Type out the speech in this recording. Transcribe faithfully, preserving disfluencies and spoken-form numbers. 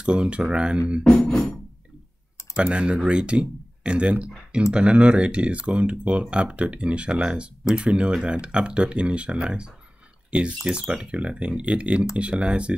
Going to run banana ready, and then in banana ready is going to call app dot initialize, which we know that app dot initialize is this particular thing. It initializes.